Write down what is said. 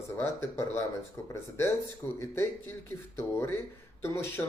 Називати парламентсько-президентську, і те тільки в теорії, тому що.